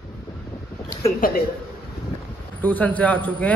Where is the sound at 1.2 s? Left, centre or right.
Left.